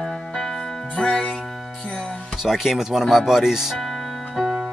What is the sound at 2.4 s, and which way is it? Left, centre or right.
Speech, centre.